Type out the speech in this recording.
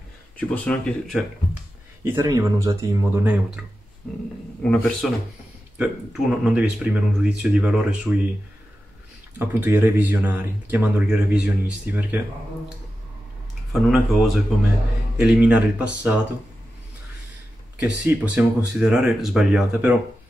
Ci possono anche, cioè, i termini vanno usati in modo neutro. Una persona, cioè, tu non devi esprimere un giudizio di valore sui, appunto, i revisionari, chiamandoli revisionisti, perché fanno una cosa come eliminare il passato, che sì, possiamo considerare sbagliata, però.